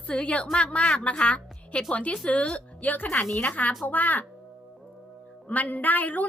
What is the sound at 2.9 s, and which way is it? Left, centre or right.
A woman's voice, left.